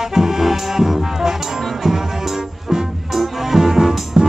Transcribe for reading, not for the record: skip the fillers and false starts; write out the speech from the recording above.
(no speech)